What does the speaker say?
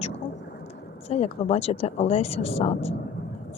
Це, як ви бачите, Олеся Сад.